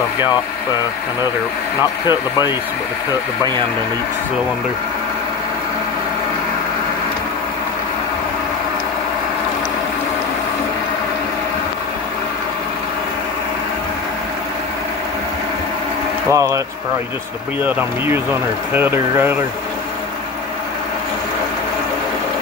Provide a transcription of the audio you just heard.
I've got another, not cut the base, but to cut the band in each cylinder. Well, that's probably just the bit I'm using, or cutter rather.